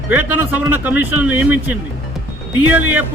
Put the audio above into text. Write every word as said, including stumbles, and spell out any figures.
వేతన సవరణ కమిషన్ నియమించింది. డిఎల్.